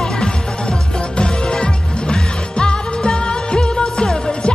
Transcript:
아름다운 그 모습을.